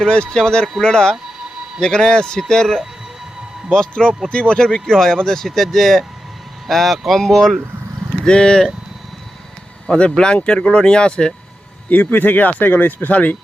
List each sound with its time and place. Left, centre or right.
0.0 s speech: centre
3.7 s speech: centre
4.6 s speech: centre
8.2 s speech: centre
9.8 s speech: centre
11.9 s speech: left